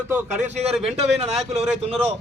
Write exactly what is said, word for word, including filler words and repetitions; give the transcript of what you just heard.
కడియం శ్రీ గారి వెంట పోయిన నాయకులు ఎవరైతే ఉన్నారో.